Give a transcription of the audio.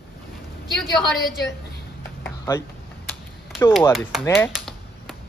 急遽保留中。はい。今日はですね。